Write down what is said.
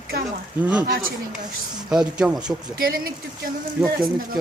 Dükkan var. Arçelik'in karşısında. Ha, dükkan var, çok güzel. Gelinlik dükkanının neresinde? Yok, gelinlik dükkanı.